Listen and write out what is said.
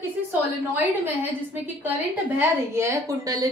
किसी सोलेनॉइड में है जिसमें कि करंट बह रही है, कुंडल।